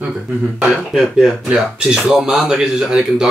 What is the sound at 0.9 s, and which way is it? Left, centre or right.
Speech, centre.